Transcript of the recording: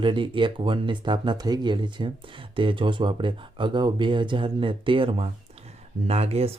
Already એક વનની સ્થાપના થઈ ગયેલી છે, તે જોશું આપણે. અગાઉ 2013માં નાગેશ.